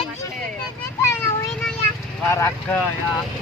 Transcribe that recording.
Olahraga ya.